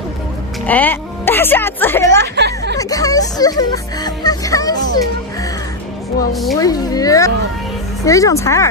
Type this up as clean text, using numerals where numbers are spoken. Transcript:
哎，他下嘴了，他开始了，他开始了，我无语，有一种采耳。